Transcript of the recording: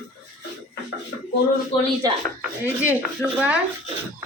গরুর কলিজা। এই যে রুবা।